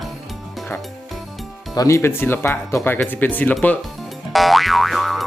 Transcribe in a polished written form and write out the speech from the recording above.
ครับ ตอนนี้เป็นศิลปะต่อไปก็จะเป็นศิลปะ